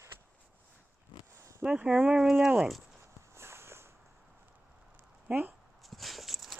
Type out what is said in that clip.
Look, where are we going? Huh?